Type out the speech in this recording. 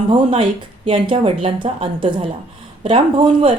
रामभाऊ नाईक यांच्या वडिलांचा अंत झाला. रामभाऊंवर.